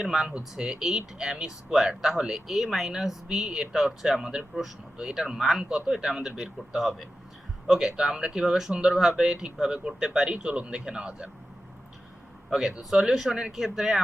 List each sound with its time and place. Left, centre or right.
0.0 s speech: centre
10.3 s speech: centre
12.5 s speech: centre